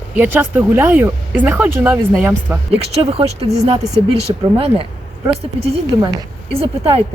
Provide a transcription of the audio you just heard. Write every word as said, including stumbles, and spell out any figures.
Я часто гуляю і знаходжу нові знайомства. Якщо ви хочете дізнатися більше про мене, просто підійдіть до мене і запитайте.